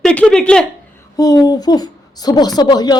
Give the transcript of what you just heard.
Bekle bekle. Of of. Sabah sabah ya.